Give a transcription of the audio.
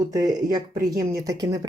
Бути як приємні, так і неприємні.